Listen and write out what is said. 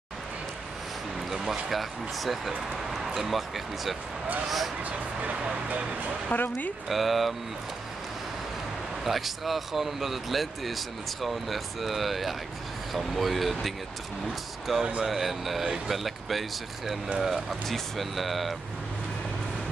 Dat mag ik eigenlijk niet zeggen. Dat mag ik echt niet zeggen. Waarom niet? Nou, ik straal gewoon omdat het lente is en het is gewoon echt, ja, ik ga mooie dingen tegemoet komen en ik ben lekker bezig en actief en.